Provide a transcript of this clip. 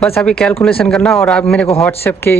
बस अभी कैलकुलेशन करना और आप मेरे को व्हाट्सएप के।